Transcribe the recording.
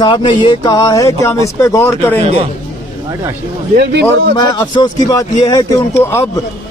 साहब ने ये कहा है कि हम इस पे गौर करेंगे और मैं अफसोस की बात यह है कि उनको अब।